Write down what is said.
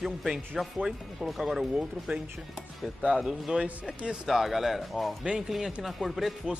E um pente já foi. Vou colocar agora o outro pente. Espetado os dois. E aqui está, galera. Ó, bem clean aqui na cor preto. Fosse